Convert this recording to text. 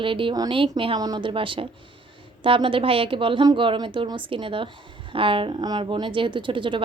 Already অনেক মেহমান ওদের বাসায়। তা আপনাদের ভাইয়াকে বললাম গরমে তরমুজ কিনে দাও। আর আমার বোনের যেহেতু ছোটো ছোটো।